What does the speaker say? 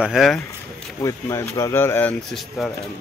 Hai with my brother and sister and.